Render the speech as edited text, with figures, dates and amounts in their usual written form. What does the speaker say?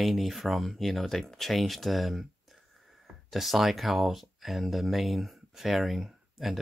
Mainly from, you know, they changed the side cowls and the main fairing and the